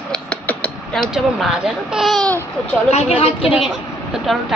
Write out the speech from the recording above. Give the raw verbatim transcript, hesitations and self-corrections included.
এটা হচ্ছে আমার মা, জানো তো। চলো তোমরা দেখতে থাকো। তো চলো।